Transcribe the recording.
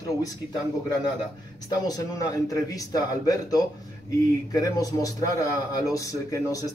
Whisky Tango Granada. Estamos en una entrevista, Alberto, y queremos mostrar a los que nos